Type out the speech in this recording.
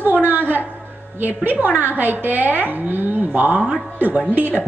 போனாக. எப்படி போனாக? மாட்டு வண்டியில.